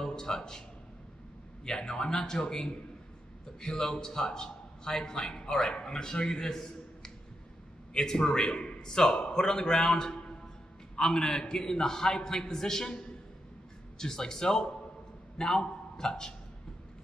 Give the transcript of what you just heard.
Touch. Yeah, no, I'm not joking. The pillow touch. High plank. All right, I'm gonna show you this. It's for real. So, put it on the ground. I'm gonna get in the high plank position, just like so. Now, touch.